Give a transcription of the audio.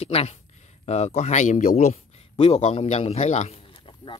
Chức năng, có hai nhiệm vụ luôn. Quý bà con nông dân mình thấy là.